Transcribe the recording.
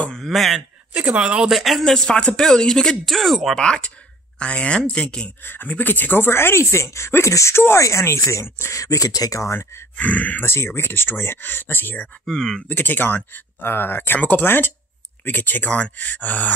Oh man, think about all the endless possibilities we could do, Orbot. I am thinking. I mean, we could take over anything. We could destroy anything. We could take on, let's see here. We could destroy, let's see here. We could take on, chemical plant. We could take on,